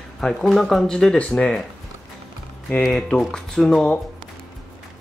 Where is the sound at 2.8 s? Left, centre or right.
Centre.